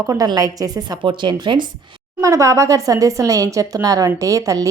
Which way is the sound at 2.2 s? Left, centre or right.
Right.